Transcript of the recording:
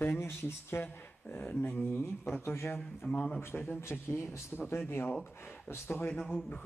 Téměř jistě není, protože máme už tady ten třetí stup, a to je dialog. Z toho jednoduchého.